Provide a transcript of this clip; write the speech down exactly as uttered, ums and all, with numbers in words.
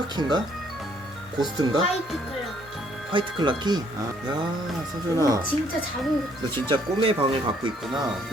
클라키인가? 고스트인가? 화이트 클라키. 화이트 클라키? 아, 야, 서준아. 진짜 작은 거. 너 진짜 꿈의 방을 갖고 있구나.